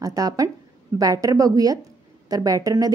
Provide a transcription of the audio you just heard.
आता आपण बॅटर बघूयात. तर बॅटरनं.